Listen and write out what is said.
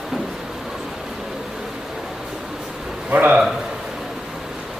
ಬಹಳ.